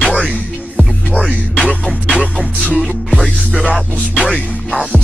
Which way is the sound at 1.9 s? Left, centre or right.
Right.